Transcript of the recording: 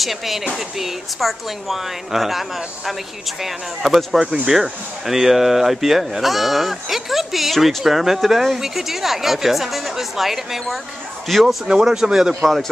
Champagne, it could be sparkling wine, but I'm a huge fan of. How about sparkling beer? Any IPA? I don't know. It could be. Should we experiment today? We could do that. Yeah, if it's something that was light, it may work. Do you also now? What are some of the other products?